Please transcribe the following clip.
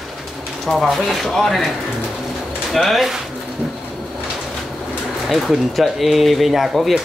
Cho vào cái chỗ này này. Đấy. Anh Khuyển chạy về nhà có việc.